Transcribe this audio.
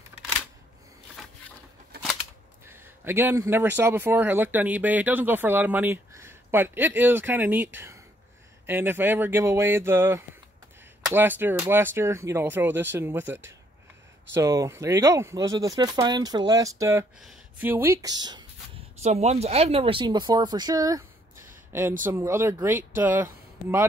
Again, never saw before. I looked on eBay. It doesn't go for a lot of money, but it is kind of neat. And if I ever give away the blaster or blaster, you know, I'll throw this in with it. So there you go. Those are the thrift finds for the last few weeks. Some ones I've never seen before for sure. And some other great mod.